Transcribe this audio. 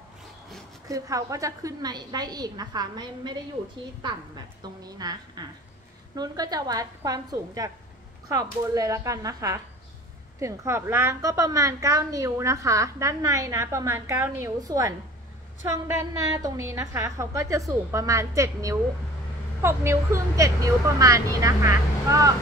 คือเขาก็จะขึ้นมาได้อีกนะคะ ไม่ได้อยู่ที่ต่ำแบบตรงนี้นะอ่ะ นุ่นก็จะวัดความสูงจากขอบบนเลยแล้วกันนะคะ ถึงขอบล่างก็ประมาณ 9 นิ้วนะคะ ด้านในนะประมาณ 9 นิ้ว ส่วน ช่องด้านหน้าตรงนี้นะคะ เขาก็จะสูงประมาณ 7 นิ้ว 6 นิ้วครึ่ง 7 นิ้วประมาณนี้นะคะ ก็